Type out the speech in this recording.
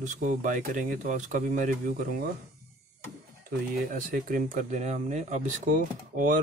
उसको बाय करेंगे तो उसका भी मैं रिव्यू करूँगा। तो ये ऐसे क्रिम्प कर देना है हमने। अब इसको और।